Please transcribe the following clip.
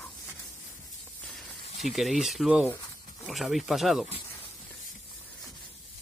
Si queréis luego, os habéis pasado.